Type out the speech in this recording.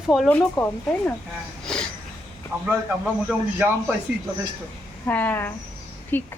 ফলনও কম, তাই না? হ্যাঁ, আমরা মোটামুটি জাম পাইছি যথেষ্ট। হ্যাঁ, ঠিক।